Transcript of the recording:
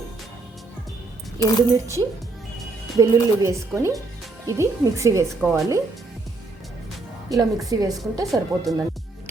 ఎండుమిర్చి, వెల్లుల్లి వేసుకొని ఇది మిక్సీ వేసుకోవాలి. ఇలా మిక్సీ వేసుకుంటే సరిపోతుందండి.